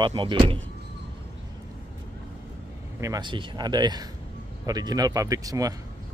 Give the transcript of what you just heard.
Mobil ini. Ini masih ada ya, original pabrik semua.